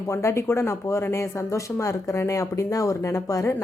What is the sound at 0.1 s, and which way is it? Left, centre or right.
A woman's voice, left.